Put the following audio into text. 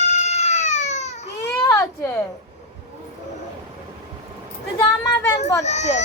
কি হচ্ছে? জামা প্যান্ট পরছে।